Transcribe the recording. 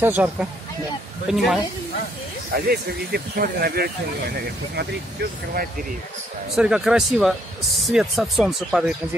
Сейчас жарко. Да. Понимаю. А здесь везде посмотри на Набережную наверх. Посмотрите, все закрывает деревья. Смотри, как красиво свет от солнца падает на деревья.